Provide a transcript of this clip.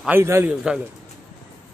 აი დალია, დალია.